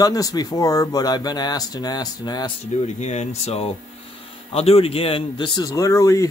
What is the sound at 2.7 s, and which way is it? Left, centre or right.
A man's voice, left.